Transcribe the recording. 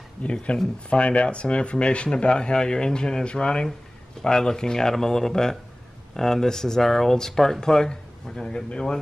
You can find out some information about how your engine is running by looking at them a little bit. This is our old spark plug. We're going to get a new one.